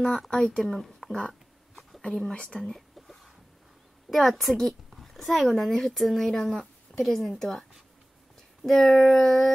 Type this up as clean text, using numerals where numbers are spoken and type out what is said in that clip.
なアイテムがありましたね。では次。最後だね、普通の色のプレゼントは。で。